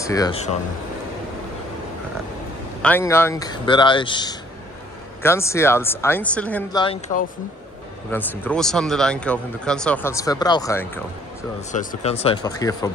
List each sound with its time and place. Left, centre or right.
0.0 s speech: centre
2.8 s speech: centre
8.1 s speech: centre
11.7 s speech: left